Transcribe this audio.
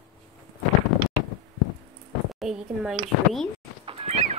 Wait, you can mine trees?